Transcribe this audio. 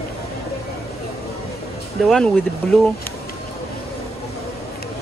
The one with blue.